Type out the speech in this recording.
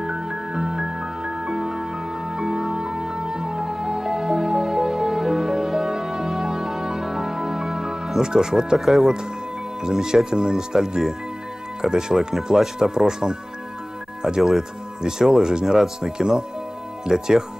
Ну что ж, вот такая вот замечательная ностальгия, когда человек не плачет о прошлом, а делает веселое, жизнерадостное кино для тех,